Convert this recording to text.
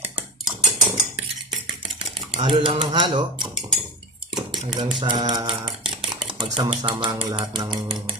Halo lang ng halo hanggang sa magsama-sama ang lahat ng